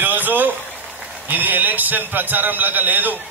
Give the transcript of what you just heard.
ఈరోజు ఇది ఎలక్షన్ ప్రచారం లాగా లేదు.